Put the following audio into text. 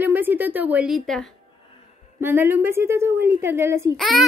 Un besito a tu abuelita. Mándale un besito a tu abuelita, dale así.